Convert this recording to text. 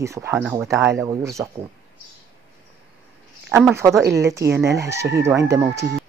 سبحانه وتعالى ويرزقون. أما الفضائل التي ينالها الشهيد عند موته.